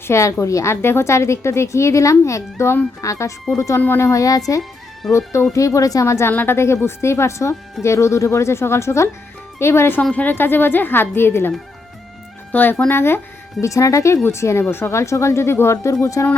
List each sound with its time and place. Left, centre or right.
0.1 s a woman's voice: left
3.8 s a woman's voice: left
4.0 s a woman's voice: left
6.3 s a woman's voice: left
6.6 s a woman's voice: left
10.0 s a woman's voice: centre
10.3 s a woman's voice: left
12.5 s speech: left
12.9 s speech: left
13.7 s a woman's voice: left